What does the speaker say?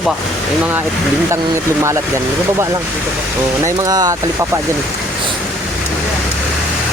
Ba, may mga bintang itlog malat dyan. Sa baba lang. Oh, na yung mga talipapa dyan eh.